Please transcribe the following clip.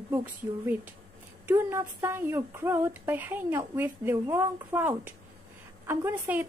Books you read. Do not stunt your growth by hanging out with the wrong crowd. I'm gonna say it.